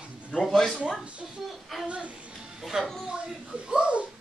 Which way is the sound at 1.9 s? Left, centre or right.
Right.